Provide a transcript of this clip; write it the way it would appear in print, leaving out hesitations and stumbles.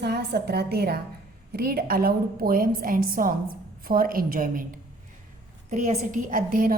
6, 17, 13, read aloud poems and songs for enjoyment. तर यासाठी अध्ययन.